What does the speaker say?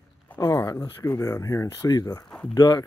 All right, let's go down here and see the ducks.